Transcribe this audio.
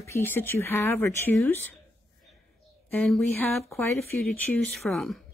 Piece that you have or choose. And we have quite a few to choose from.